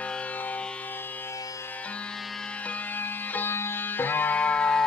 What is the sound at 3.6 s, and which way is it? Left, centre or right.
Sitar, left.